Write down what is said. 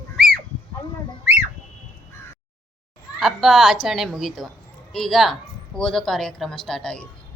ಹಬ್ಬ ಆಚರಣೆ ಮುಗೀತು. ಈಗ ಓದೋ ಕಾರ್ಯಕ್ರಮ ಸ್ಟಾರ್ಟ್ ಆಗಿದೆ.